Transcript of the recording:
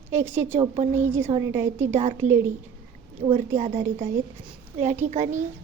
154 ही जी sonnet आहे ती dark लेडीवरती आधारित आहेत. या ठिकाणी.